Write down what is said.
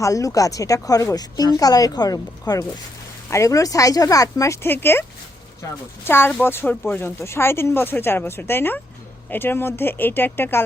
ভাল্লুক আছে, এটা খরগোশ, পিঙ্ক কালারের খরগোশ। আর এগুলোর সাইজ হবে 8 মাস থেকে 4 বছর পর্যন্ত, 3.5 বছর 4 বছর, তাই না? এটার মধ্যে এটা একটা কালার।